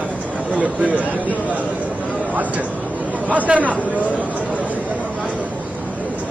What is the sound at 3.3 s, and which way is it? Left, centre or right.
Speech, right.